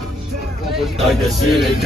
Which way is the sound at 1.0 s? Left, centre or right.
Centre.